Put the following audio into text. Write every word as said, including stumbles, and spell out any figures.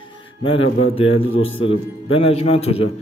Merhaba değerli dostlarım, ben Ercüment Hoca.